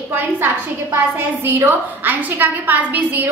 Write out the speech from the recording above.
Point, साक्षी के पास है 0, अंशिका के पास भी 0।